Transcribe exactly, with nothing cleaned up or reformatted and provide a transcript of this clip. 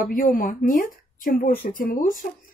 Объема нет, чем больше, тем лучше.